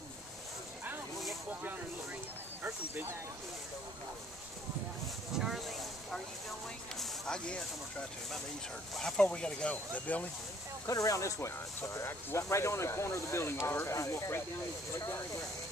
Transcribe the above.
I don't know, you have to walk down there and look. There's some benches. Charlie, are you going? I guess I'm gonna try to. My knees hurt. How far we gotta go? That building? Cut around this way. Walk right down the corner of the building over and walk right down the ground.